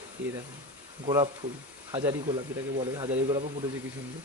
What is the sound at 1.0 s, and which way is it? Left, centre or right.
Speech, centre.